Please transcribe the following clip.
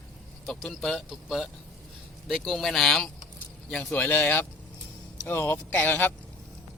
ตกทุ่นเปอะตุกเปอะ ได้กุ้งแม่น้ำ อย่างสวยเลยครับ โอ้โหแกะก่อนครับ